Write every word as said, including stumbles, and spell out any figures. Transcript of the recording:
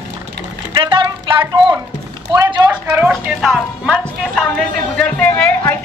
प्रथम प्लाटून पूरे जोश खरोश के साथ मंच के सामने से गुजरते हुए।